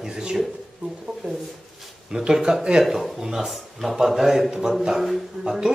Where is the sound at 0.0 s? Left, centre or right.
Centre.